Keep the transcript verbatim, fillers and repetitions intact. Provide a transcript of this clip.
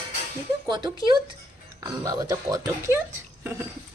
দেখো কত কিউট আমার বাবা, তো কত কিউট।